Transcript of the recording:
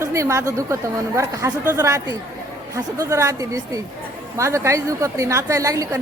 नाही माझं दुखत म्हणून बरं का, हसतच राहते, हसतच राहते दिसते. माझं काहीच दुखत नाही. नाचायला लागली का.